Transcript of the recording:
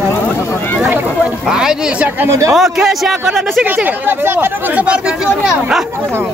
Ay, di' siya kanu. Okay, siya kanu na. Sige, sige. Sa barbecue niya.